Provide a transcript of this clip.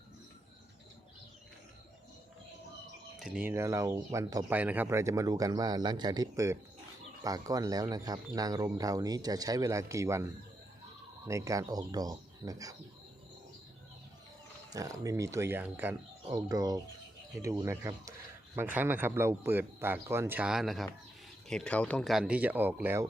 ทีนี้แล้วเราวันต่อไปนะครับ เราจะมาดูกันว่าหลังจากที่เปิด ปากก้อนแล้วนะครับ นางรมเทานี้จะใช้เวลากี่วัน ในการออกดอกนะครับ ไม่มีตัวอย่างการออกดอกให้ดูนะครับ บางครั้งนะครับเราเปิดปากก้อนช้านะครับ เห็ดเขาต้องการที่จะออกแล้ว